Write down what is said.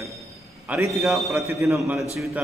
ఆ రీతిగా ప్రతిదినం మన జీవితాలు.